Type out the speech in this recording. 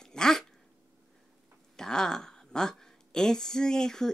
な。どうも SF。